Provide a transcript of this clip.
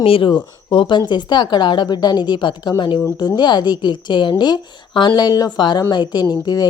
మీరు ఓపెన్ చేస్తే అక్కడ ఆడబిడ్డ నిధి పథకం అని ఉంటుంది. అది క్లిక్ చేయండి. ఆన్లైన్లో ఫారం అయితే నింపివేయండి.